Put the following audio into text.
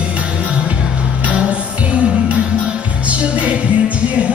我算小欲听。